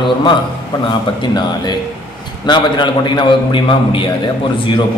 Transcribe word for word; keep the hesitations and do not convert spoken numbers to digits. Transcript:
வருமா? இப்போ நாற்பத்தி நாலு. நாற்பத்தி நாலு போட்டிங்கன்னா வகுக்க முடியுமா? முடியாது. அப்போ ஒரு ஜீரோ.